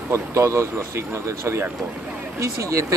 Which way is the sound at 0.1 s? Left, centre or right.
Right.